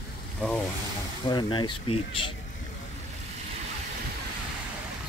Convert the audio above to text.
Oh wow, what a nice beach.